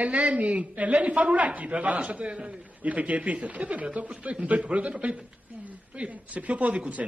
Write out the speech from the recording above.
Ελένη. Ελένη Φανουράκη, είπε, το ακούσατε. Είπε και επίθετο. Βέβαια, το ακούσατε, το είπε, το είπε, το είπε. Το είπε. Σε ποιο πόδι κουτσένει;